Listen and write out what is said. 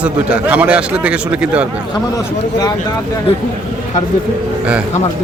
দুইটা খামারে আসলে দেখে শুনে কিনতে পারবে। খামার আসুক, দেখুক, আর দেখুক। হ্যাঁ। খামার।